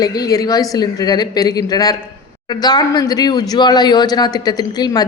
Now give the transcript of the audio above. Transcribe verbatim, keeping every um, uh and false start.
விலையில் எரிவாயு சிலிண்டர்களை பெறுகின்றனர். பிரதான் மந்திரி உஜ்வாலா யோஜனா திட்டத்தின் கீழ்.